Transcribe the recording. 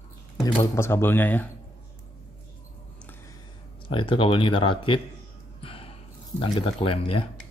Ini buat kupas kabelnya ya. Setelah itu kabelnya kita rakit dan kita klem ya.